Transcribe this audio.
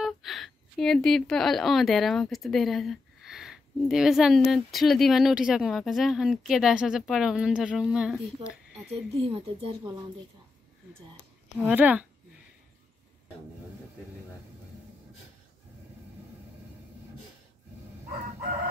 यहाँ दिपा अँध्यारोमा कस्तो देखिरहेछ। दिपा सानो ठुलो दिमा पनि उठिसक्नु भएको छ। अनि केदार चाहिँ पढाउनुहुन्छ रुममा। हो र।